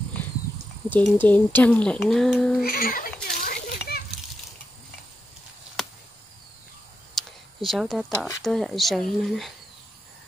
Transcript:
Chén chén trăng lại nó. Rau ta tọ tôi lại rời nó nè.